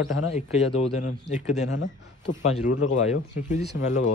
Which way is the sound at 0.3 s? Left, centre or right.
Left.